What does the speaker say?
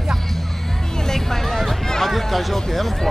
Ja, hier leek mij leuk. Maar dit kan je zo op je helm plakken.